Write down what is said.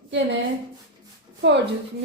Gene Porcus.